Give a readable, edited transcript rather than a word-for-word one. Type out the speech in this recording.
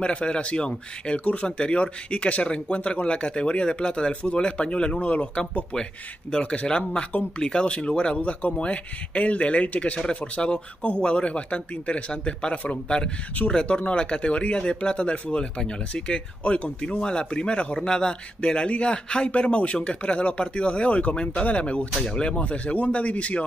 Federación el curso anterior y que se reencuentra con la categoría de plata del fútbol español en uno de los campos, pues, de los que serán más complicados sin lugar a dudas, como es el del Elche, que se ha reforzado con jugadores bastante interesantes para afrontar su retorno a la categoría de plata del fútbol español. Así que hoy continúa la primera jornada de la Liga Hypermotion. ¿Qué esperas de los partidos de hoy? Comenta, dale a me gusta y hablemos de Segunda División.